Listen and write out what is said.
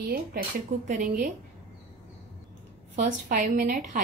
ये pressure cook करेंगे। First 5 minute high.